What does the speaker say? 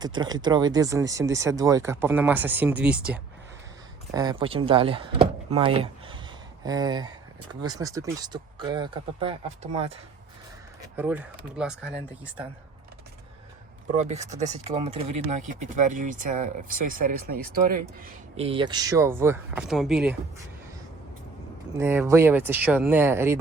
Трьохлітровий дизельний 72, повна маса 7200. Потім далі має восьмиступінчасту КПП автомат. Руль, будь ласка, гляньте, який стан. Пробіг 110 км рідного, який підтверджується всією сервісною історією. І якщо в автомобілі виявиться, що не рідна.